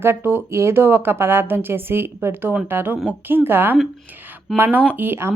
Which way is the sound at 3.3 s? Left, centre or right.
Right.